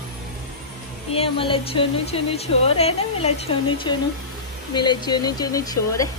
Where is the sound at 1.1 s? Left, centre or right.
Centre.